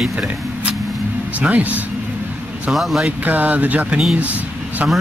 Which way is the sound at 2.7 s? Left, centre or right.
Centre.